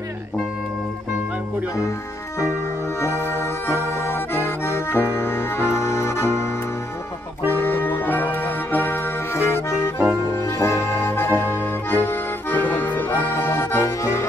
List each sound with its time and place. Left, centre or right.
3.0 s accordion: left
4.9 s music: left
10.4 s accordion: left